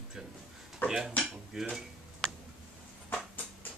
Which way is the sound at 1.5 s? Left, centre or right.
Centre.